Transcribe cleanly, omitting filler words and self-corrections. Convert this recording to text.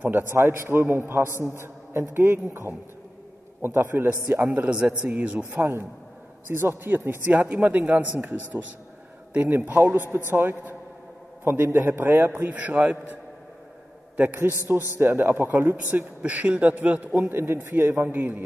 Von der Zeitströmung passend entgegenkommt. Und dafür lässt sie andere Sätze Jesu fallen. Sie sortiert nicht, sie hat immer den ganzen Christus, den dem Paulus bezeugt, von dem der Hebräerbrief schreibt, der Christus, der in der Apokalypse beschildert wird und in den vier Evangelien.